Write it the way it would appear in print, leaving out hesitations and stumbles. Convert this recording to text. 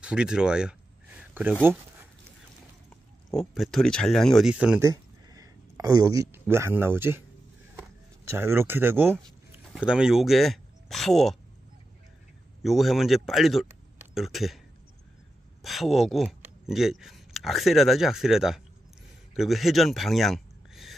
불이 들어와요. 그리고 배터리 잔량이 어디 있었는데? 아, 여기 왜 안 나오지? 자, 이렇게 되고, 그 다음에 요게 파워. 요거 하면 이제 빨리 이렇게 파워고, 이제 악셀레다죠, 악셀레다. 그리고 회전 방향.